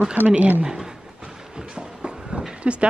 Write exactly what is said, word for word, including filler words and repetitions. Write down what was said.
We're coming in. Just down.